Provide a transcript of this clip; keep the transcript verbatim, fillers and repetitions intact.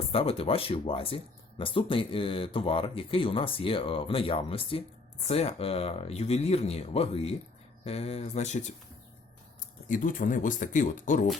Представити вашій увазі наступний е, товар, який у нас є е, в наявності, це е, ювелірні ваги. Е, значить, ідуть вони в ось такій от коробці.